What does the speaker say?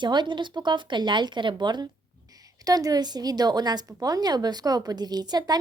Сьогодні розпаковка лялька Reborn. Хто дивився відео у нас поповнення, обов'язково подивіться. Там